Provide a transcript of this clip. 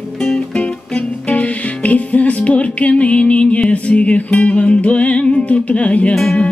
Quizás porque mi niñez sigue jugando en tu playa.